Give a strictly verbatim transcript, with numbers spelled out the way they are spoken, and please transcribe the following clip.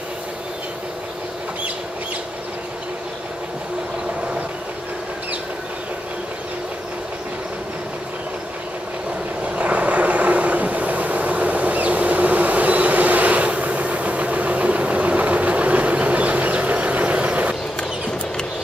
(no speech)